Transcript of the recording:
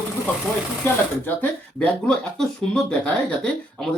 কিন্তু সবসময় একটু খেয়াল রাখতে হবে, যাতে ব্যাগগুলো এত সুন্দর দেখায়, যাতে আমাদের।